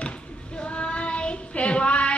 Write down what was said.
Bye. Okay, bye.